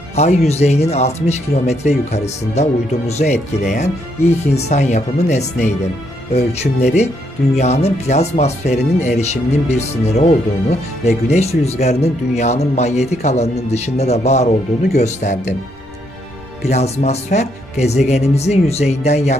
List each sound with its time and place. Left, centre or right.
0.1 s speech: left
16.6 s speech: left